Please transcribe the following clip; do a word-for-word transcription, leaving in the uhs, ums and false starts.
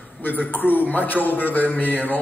With a crew much older than me and